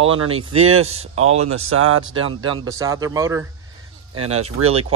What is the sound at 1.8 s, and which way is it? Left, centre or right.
Speech, right.